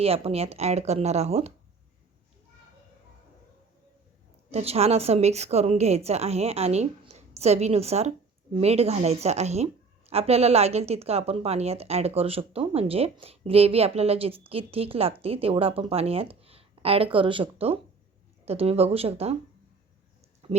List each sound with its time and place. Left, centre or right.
0.0 s a woman's voice: right
4.5 s a woman's voice: right
20.4 s speech: right